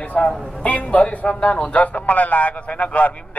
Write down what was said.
दिनभरि श्रमदान हुन्छ जस्तो मलाई लागेको छैन, गर्मी पनि।